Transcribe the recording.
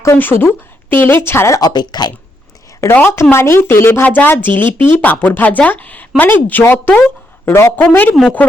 এখন শুধু তেলে ছাড়ার অপেক্ষায়। রথ মানেই তেলে ভাজা, জিলিপি, পাঁপড় ভাজা, মানে যত রকমের মুখর।